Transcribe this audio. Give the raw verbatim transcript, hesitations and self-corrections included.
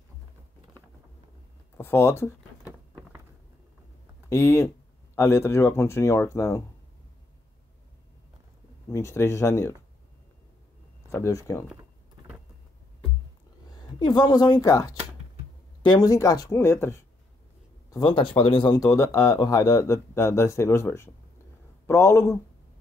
A foto. E a letra de Welcome to New York na vinte e três de janeiro. Sabe Deus que ano. E vamos ao encarte. Temos encarte com letras. Tô falando, tá despadronizando toda a, o raio da, da, da, da Sailor's Version. Prólogo.